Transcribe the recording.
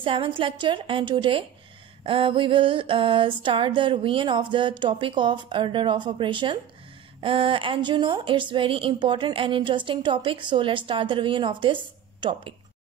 Seventh lecture, and today we will start the revision of the topic of order of operation. And you know it's very important and interesting topic, so let's start the revision of this topic.